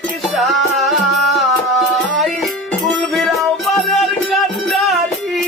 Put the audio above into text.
সাই, কুল বিরাও পারের কান্ডারি।